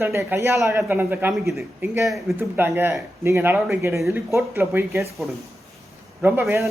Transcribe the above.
தன்னுடைய கையாலாகத்தனத்தை காமிக்குது. எங்கே விற்றுவிட்டாங்க, நீங்கள் நடவடிக்கை எடுங்கன்னு சொல்லி கோர்ட்டில் போய் கேஸ் போடுது. ரொம்ப வேதனை.